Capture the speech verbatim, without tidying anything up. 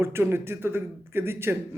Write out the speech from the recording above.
নেতৃত্বকে দিচ্ছেন?